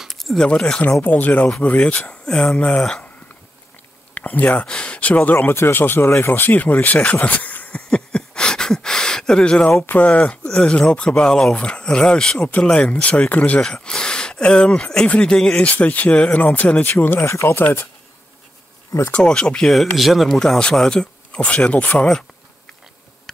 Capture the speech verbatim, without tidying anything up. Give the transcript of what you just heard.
Daar wordt echt een hoop onzin over beweerd. En uh, ja, zowel door amateurs als door leveranciers moet ik zeggen. Want er is een hoop, uh, er is een hoop kabaal over. Ruis op de lijn, zou je kunnen zeggen. Um, een van die dingen is dat je een antenne tuner eigenlijk altijd met coax op je zender moet aansluiten. Of zendontvanger.